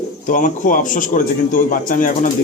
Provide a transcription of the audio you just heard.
তো আমার খুব আফসোস করেছে, কিন্তু ওই বাচ্চা আমি এখন আর।